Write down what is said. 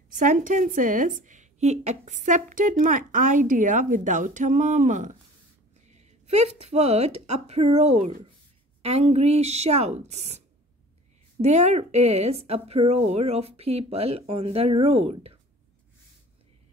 Sentence is, he accepted my idea without a murmur. Fifth word, uproar, angry shouts. There is uproar of people on the road.